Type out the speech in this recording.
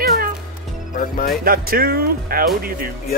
Bergmite. Not two. How do you do?